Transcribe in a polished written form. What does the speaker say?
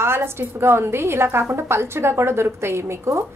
చాలా స్టిఫ్ గా ఉంది. ఇలా కాకుండా పల్చగా కూడా దొరుకుతాయి మీకు.